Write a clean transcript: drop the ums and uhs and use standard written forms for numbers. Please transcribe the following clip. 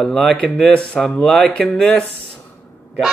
I'm liking this. I'm liking this. Got